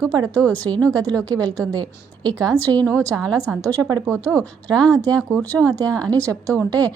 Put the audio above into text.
సిగ్గుపడుతూ శ్రీను గదిలోకి వెళ్తుంది. ఇక శ్రీను చాలా సంతోషపడిపోతూ రా ఆద్య, కూర్చో ఆద్య అని చెప్తూ ఉంటే.